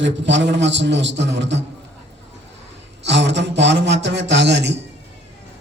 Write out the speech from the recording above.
రేపు పాల్గొన మాసంలో వస్తుంది వ్రతం. ఆ వ్రతం పాలు మాత్రమే తాగాలి.